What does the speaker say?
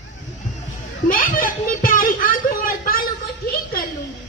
मैं भी अपनी प्यारी आंखों और बालों को ठीक कर लूंगी।